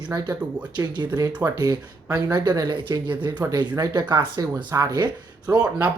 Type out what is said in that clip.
United တို့ကိုအကြိမ်ကြိမ်သတင်းထွက်တယ်။ Man United နဲ့လည်းအကြိမ်ကြိမ်သတင်းထွက်တယ်။ United ကစိတ်ဝင်စားတယ်ဆိုတော့။